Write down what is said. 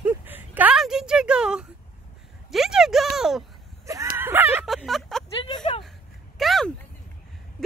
Come, Ginger, go. Ginger, go. Ginger, go. Come.